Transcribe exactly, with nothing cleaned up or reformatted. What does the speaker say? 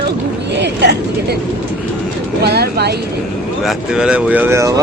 ঘুমিয়ে আজকে বলার বাইরে। রাত্রিবেলায় বোঝাবে আবার।